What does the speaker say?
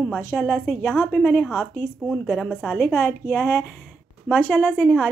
माशाल्लाह से। यहाँ पे मैंने हाफ टी स्पून गरम मसाले का ऐड किया है। माशाल्लाह से निहारी।